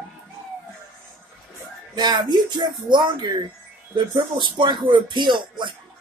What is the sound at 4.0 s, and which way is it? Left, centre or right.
Speech, right.